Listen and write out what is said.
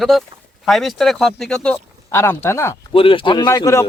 এটা তো 5 স্টারে খাওয়ার থেকে তো আরাম, তাই না? পরিবেশটা অন্যায় করে।